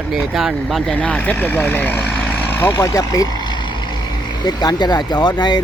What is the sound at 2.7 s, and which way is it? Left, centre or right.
Speech, left.